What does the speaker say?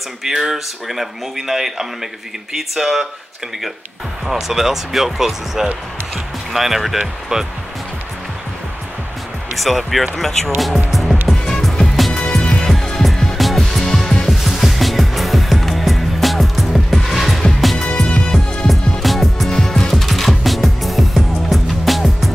Some beers, we're gonna have a movie night, I'm gonna make a vegan pizza, it's gonna be good. Oh, so the LCBO closes at 9 every day, but we still have beer at the Metro.